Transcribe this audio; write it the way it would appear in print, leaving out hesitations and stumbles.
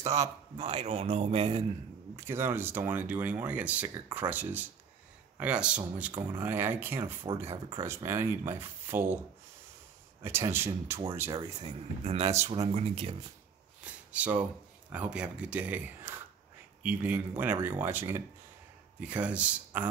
Stop? I don't know, man. Because I just don't want to do anymore. I get sick of crutches. I got so much going on. I can't afford to have a crutch, man. I need my full attention towards everything. And that's what I'm going to give. So I hope you have a good day, evening, whenever you're watching it, because I'm